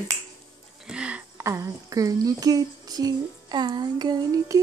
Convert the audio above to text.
I'm gonna get you. I'm gonna get.